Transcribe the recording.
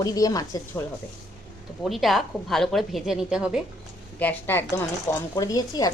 বড়ি দিয়ে মাছের ঝোল হবে। তো বড়িটা খুব ভালো করে ভেজে নিতে হবে। গ্যাসটা একদম আমি কম করে দিয়েছি আর।